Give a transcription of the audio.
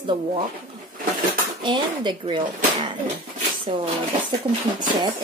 The wok and the grill pan. So that's the complete set.